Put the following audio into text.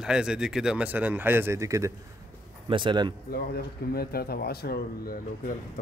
حاجة زي دي كده مثلا، حاجة زي دي كده مثلا. لو واحد ياخد كمية 3 ب10، ولو كده الحتة.